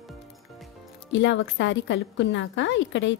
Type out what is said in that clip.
ఇలా ఒకసారి కలుపుకున్నాక ఇక్కడైతే